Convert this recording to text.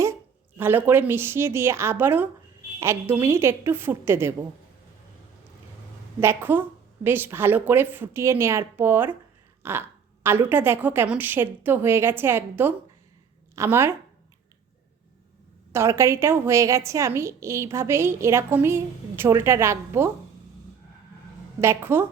ভালো করে মিশিয়ে দিয়ে আবারও 1-2 মিনিট একটু ফুটতে দেব। দেখো বেশ ভালো করে ফুটিয়ে নেওয়ার পর আলুটা দেখো কেমন সেদ্ধ হয়ে গেছে একদম। আমার তরকারিটাও হয়ে গেছে। আমি এইভাবেই এরকমই ঝোলটা রাখবো। দেখো।